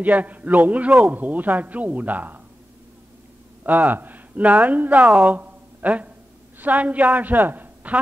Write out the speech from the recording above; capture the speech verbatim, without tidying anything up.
间龙树菩萨住的？啊，难道哎，三迦叶？他？